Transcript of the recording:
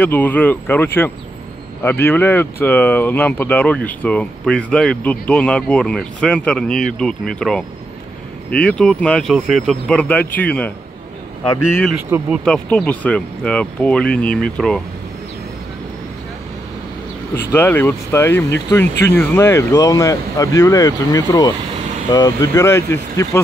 Еду уже, короче, объявляют нам по дороге, что поезда идут до Нагорной, в центр не идут метро. И тут начался этот бардачина. Объявили, что будут автобусы по линии метро. Ждали, вот стоим, никто ничего не знает. Главное, объявляют в метро. Добирайтесь типа.